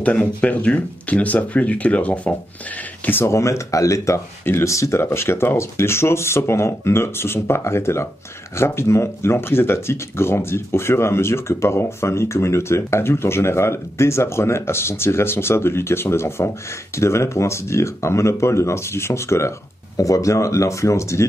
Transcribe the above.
Tellement perdus qu'ils ne savent plus éduquer leurs enfants, qu'ils s'en remettent à l'État. Il le cite à la page 14. Les choses, cependant, ne se sont pas arrêtées là. Rapidement, l'emprise étatique grandit au fur et à mesure que parents, familles, communautés, adultes en général, désapprenaient à se sentir responsables de l'éducation des enfants, qui devenait pour ainsi dire un monopole de l'institution scolaire. On voit bien l'influence d'Illich.